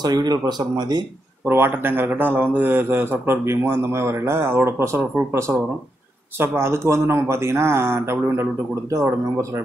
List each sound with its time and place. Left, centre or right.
0.0 s speech: right
1.4 s a man's voice: right